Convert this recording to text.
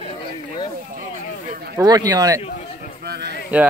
We're working on it. Yeah.